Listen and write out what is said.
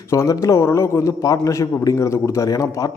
So அந்த இடத்துல ஓரளவுக்கு வந்து பார்ட்னர்ஷிப் அப்படிங்கிறத கொடுத்தாரு. ஏன்னா